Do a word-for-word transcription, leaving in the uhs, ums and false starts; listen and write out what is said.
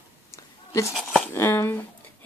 Let's, um,